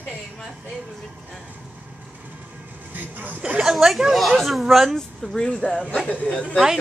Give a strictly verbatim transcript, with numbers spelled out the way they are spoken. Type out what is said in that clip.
My favorite kind. I like how he just runs through them. Yeah, I.